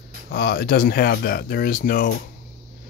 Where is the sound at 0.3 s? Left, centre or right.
Left.